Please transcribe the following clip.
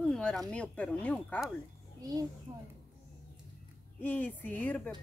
No era mío, pero ni un cable. Híjole. Y sirve.